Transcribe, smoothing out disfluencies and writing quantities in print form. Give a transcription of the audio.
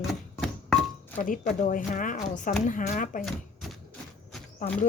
ประดิษฐ์ประดอยหาเอาสรรหาไป ตามเรื่อง